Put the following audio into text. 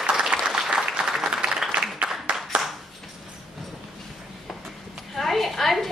Hi, I'm